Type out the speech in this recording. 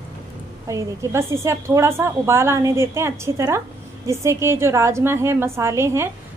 और ये देखिए, बस इसे अब थोड़ा सा उबाल आने देते हैं अच्छी तरह, जिससे कि जो राजमा है, मसाले हैं,